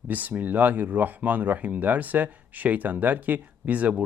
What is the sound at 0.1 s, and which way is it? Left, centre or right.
Speech, right.